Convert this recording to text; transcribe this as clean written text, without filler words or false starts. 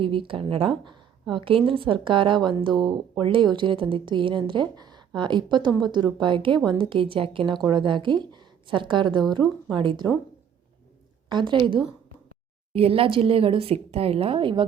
TV Kannada. ಕೇಂದ್ರ ಸರ್ಕಾರ ಒಂದು ಒಳ್ಳೆಯ ಯೋಜನೆ ತಂದಿತ್ತು. ಏನಂದರೆ 29 ರೂಪಾಯಿಗೆ 1 ಕೆಜಿ ಅಕ್ಕಿನ ಕೊಡೋದಾಗಿ ಸರ್ಕಾರದವರು ಮಾಡಿದರು. ಆದರೆ ಇದು ಎಲ್ಲ ಜಿಲ್ಲೆಗಳು ಸಿಗ್ತಾ ಇಲ್ಲ ಇವಾಗ.